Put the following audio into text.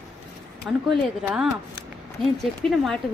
అనుకోలేదురా. నేను చెప్పిన మాట.